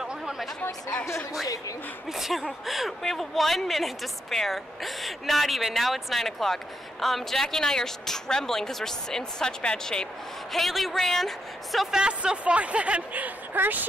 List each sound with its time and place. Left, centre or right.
0.0 s chatter: centre
2.1 s a woman's voice: centre
10.5 s speech: centre
11.9 s speech: centre; by 13.8 s right